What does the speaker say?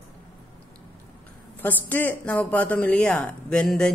first நம்ம பார்த்தோம் இல்லையா, when the